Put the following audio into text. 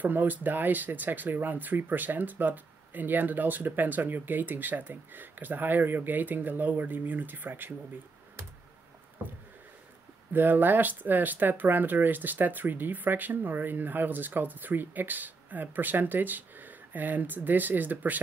For most dyes, it's actually around 3%, but in the end it also depends on your gating setting, because the higher your gating, the lower the immunity fraction will be. The last stat parameter is the STAT3D fraction, or in Huygens it's called the 3x percentage. And this is the